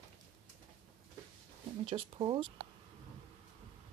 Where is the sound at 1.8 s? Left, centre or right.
Right.